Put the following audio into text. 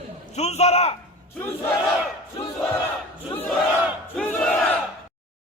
준수하라! 준수하라! 준수하라! 준수하라! 준수하라!